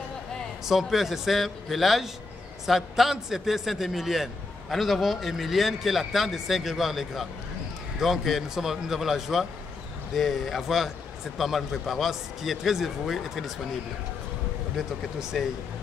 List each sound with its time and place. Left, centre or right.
0.7 s a man's voice: centre
14.8 s a man's voice: centre